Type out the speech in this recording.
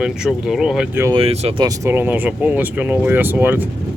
Менчук, дорога делается, та сторона вже повністю новий асфальт.